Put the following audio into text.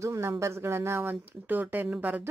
ನಂಬರ್ಸ್ಗಳನ್ನು 1 to 10 ಬರೆದು.